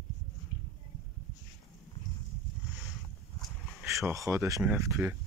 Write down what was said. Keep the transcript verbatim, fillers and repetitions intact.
شاخا داشت می‌رفت توی.